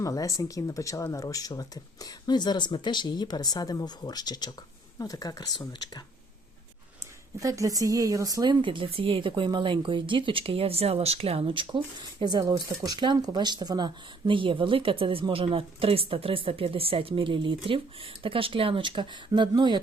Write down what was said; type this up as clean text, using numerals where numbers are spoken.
Малесенький почала нарощувати. Ну і зараз ми теж її пересадимо в горщичок. Ну, така красуночка. І так, для цієї рослинки, для цієї такої маленької діточки я взяла шкляночку. Я взяла ось таку шклянку, бачите, вона не є велика, це десь може на 300-350 мл. Така шкляночка. На дно я